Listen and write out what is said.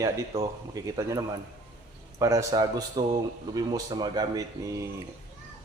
Dito, makikita nyo naman, para sa gustong lumimos na mga gamit ni.